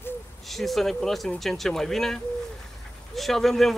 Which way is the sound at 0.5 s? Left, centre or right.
Centre.